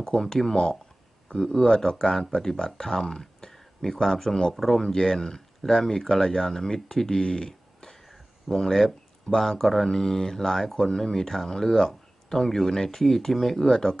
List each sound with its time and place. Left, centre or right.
0.2 s speech: centre
4.8 s speech: centre
7.2 s a sound: left
8.1 s speech: centre